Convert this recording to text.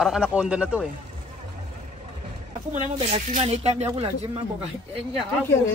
Parang anaconda na to eh.